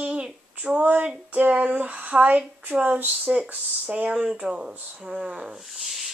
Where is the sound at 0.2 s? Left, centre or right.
Centre.